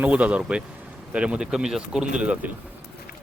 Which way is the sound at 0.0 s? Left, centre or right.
Right.